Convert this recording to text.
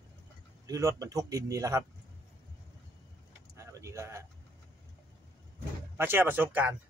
หรือรถบรรทุกดินนี่แหละครับ วันนี้ก็มาแชร์ประสบการณ์